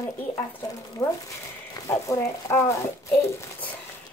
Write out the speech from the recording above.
Eat after lunch. Like what I ate.